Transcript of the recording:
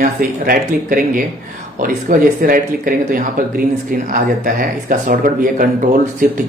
यहाँ से right click करेंगे और इसके बाद जैसे राइट क्लिक करेंगे तो यहाँ पर ग्रीन स्क्रीन आ जाता है। इसका शॉर्टकट भी है Ctrl Shift